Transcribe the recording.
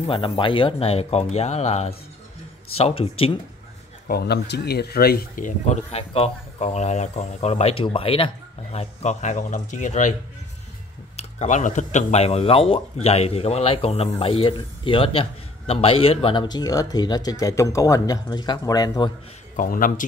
Và 57 IS này còn giá là 6,9 triệu. Còn 59 IS thì em có được hai con, còn lại là 7,7 triệu nè, hai con 59 IS. Các bác là thích trưng bày mà gấu dày thì các bác lấy con 57 IS nha. 57 IS và 59 IS thì nó sẽ chạy chung cấu hình nha, nó chỉ khác model thôi. Còn 59.